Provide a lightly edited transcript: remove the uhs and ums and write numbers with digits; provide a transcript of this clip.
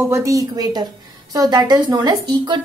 Over the equator. So that is known as